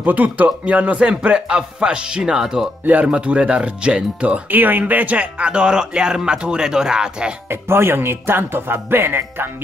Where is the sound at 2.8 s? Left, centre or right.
Right.